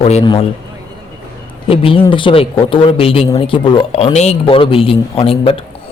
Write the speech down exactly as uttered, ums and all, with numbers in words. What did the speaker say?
Orion মল। এই building দেখছো ভাই, কত বড় বিল্ডিং, মানে কি বলবো, অনেক বড় বিল্ডিং, অনেক, বাট।